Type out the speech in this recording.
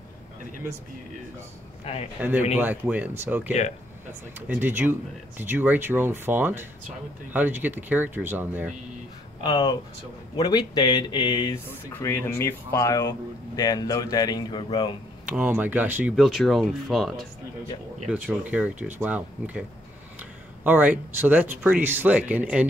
And the MSB is And then black wins. Okay. Yeah. That's like the And did you write your own font? Right. So I would think How did you get the characters on there? Oh, what we did is create a MIP file, then load that into a ROM. Oh my gosh! So you built your own font. Yeah. Built your own characters. Wow. Okay. All right. So that's pretty slick. And